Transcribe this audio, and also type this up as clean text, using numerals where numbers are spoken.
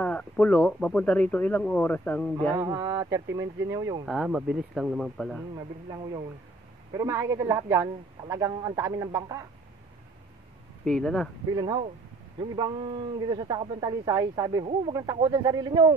Pulo, papunta rito, ilang oras ang biyahe? Mga 30 minutes din ho yun. Ah, mabilis lang naman pala. Mabilis lang ho yun. Pero makikita lahat dyan, talagang ang dami ng bangka. Pila na. Pila na ho. Yung ibang dito sa sakop ng Talisay, sabi, hu, wag nang takutin sarili nyo.